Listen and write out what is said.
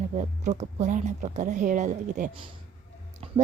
ಪುರಾಣ ಪ್ರಕಾರ ಹೇಳಲಾಗಿದೆ.